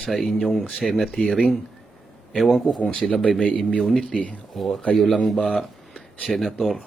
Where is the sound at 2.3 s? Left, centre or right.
Centre.